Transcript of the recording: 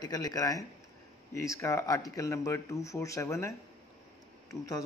Article लेकर आए हैं। ये इसका आर्टिकल नंबर 247 है, 2000।